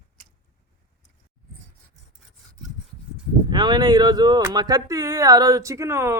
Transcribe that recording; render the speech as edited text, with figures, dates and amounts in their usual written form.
ఏమైనా ఈరోజు మా కత్తి ఆ రోజు చికెన్.